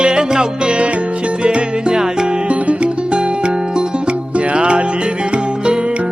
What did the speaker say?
လဲနောက်ပြဲချစ်တဲ့ညရင်ညာလီသူ။